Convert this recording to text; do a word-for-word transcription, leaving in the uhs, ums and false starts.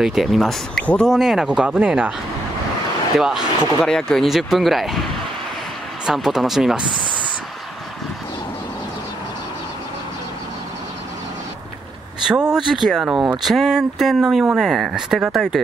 いてみます。歩道ねえな、ここ危ねえな。ではここから約にじゅっぷんぐらい散歩楽しみます。正直あのチェーン店のみもね捨てがたいという。